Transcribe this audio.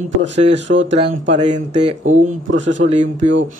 Un proceso transparente, un proceso limpio.